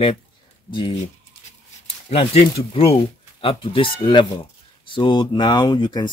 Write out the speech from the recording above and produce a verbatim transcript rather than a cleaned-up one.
Let the plantain to grow up to this level. So now you can